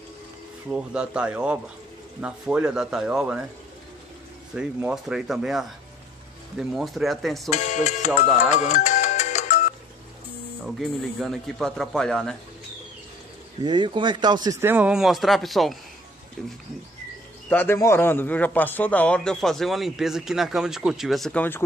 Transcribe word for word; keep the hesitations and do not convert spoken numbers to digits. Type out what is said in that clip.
Flor da taioba, na folha da taioba, né? Isso aí mostra aí também a... demonstra aí a tensão superficial da água, né? Alguém me ligando aqui para atrapalhar, né? E aí, como é que tá o sistema? Vamos mostrar, pessoal. Tá demorando, viu? Já passou da hora de eu fazer uma limpeza aqui na câmara de cultivo. Essa câmara de cultivo